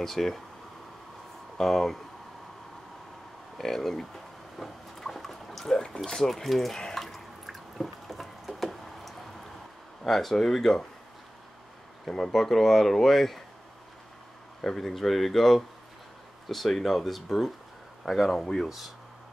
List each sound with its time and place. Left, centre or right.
0.0 s speech: centre
1.6 s speech: centre
3.5 s speech: centre
4.6 s a sound: centre
6.0 s speech: centre
6.7 s water: centre
7.4 s liquid: centre
10.0 s speech: centre
12.3 s speech: centre
14.8 s speech: centre